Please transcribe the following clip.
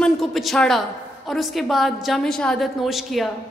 को पिछाड़ा और उसके बाद जाम शहादत नोश किया।